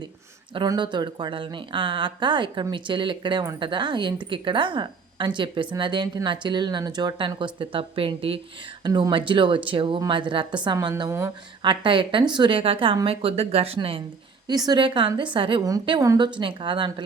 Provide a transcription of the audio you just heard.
రెండో తోడి కోడల్ని, అక్క ఇక్కడ మీ చెల్లెలు ఇక్కడే ఉంటుందా, ఎందుకు ఇక్కడ అని చెప్పేసి. అదేంటి నా చెల్లెలు నన్ను చూడటానికి వస్తే తప్పేంటి, నువ్వు మధ్యలో వచ్చావు, మాది రక్త సంబంధము అట్టా ఇట్టని సురేఖకి ఆ అమ్మాయి కొద్దిగా ఘర్షణ అయింది. ఈ సురేఖ అంది, సరే ఉంటే ఉండొచ్చు నేను కాదంటలే.